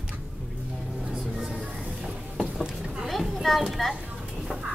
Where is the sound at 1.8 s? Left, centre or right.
Centre.